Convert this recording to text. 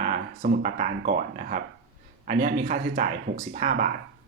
สมุทรปราการก่อนนะครับ อันนี้มีค่าใช้จ่าย 65 บาท